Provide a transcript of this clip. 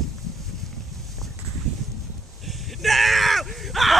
No!